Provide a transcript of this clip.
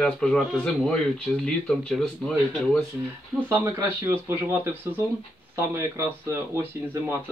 Споживати зимою, чи літом, чи весною, чи осінню? Ну, саме краще його споживати в сезон. Саме якраз осінь, зима. Це